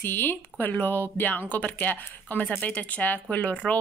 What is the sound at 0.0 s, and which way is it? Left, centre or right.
A woman's voice, left.